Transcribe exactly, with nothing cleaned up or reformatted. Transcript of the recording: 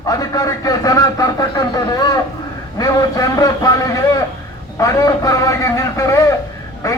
ಅಧಿಕಾರಕ್ಕೆ ಜನ ತರ್ತಕ್ಕಂಥದ್ದು. ನೀವು ಜನರ ಪಾಲಿಗೆ, ಬಡವರ ಪರವಾಗಿ ನಿಲ್ತೀರಿ.